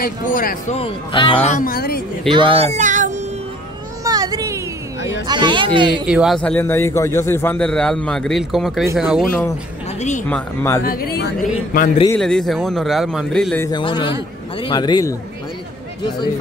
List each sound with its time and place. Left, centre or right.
0.0 s speech: left
0.7 s speech: left
2.2 s speech: right
4.0 s a sound: centre
5.2 s speech: centre
6.0 s a man's voice: centre
9.9 s speech: left
10.2 s speech: centre
10.8 s speech: left
12.2 s a man's voice: centre
13.7 s speech: centre